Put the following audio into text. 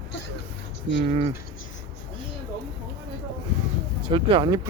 절대 안 이쁘.